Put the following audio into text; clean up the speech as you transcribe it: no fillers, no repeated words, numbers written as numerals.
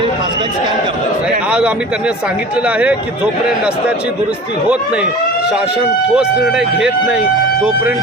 FASTag scan करतात. नाही, आज आम्ही त्यांना सांगितलेलं आहे की जोपर्यंत रस्त्याची दुरुस्ती होत नाही, शासन ठोस निर्णय घेत नाही, तोपर्यंत.